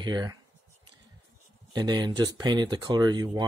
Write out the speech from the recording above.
Here, and then just paint it the color you want.